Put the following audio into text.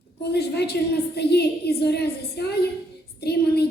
Коли ж вечір настає і зоря засяє, стриманий.